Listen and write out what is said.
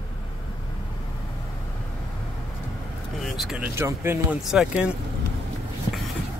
I'm just gonna jump in 1 second.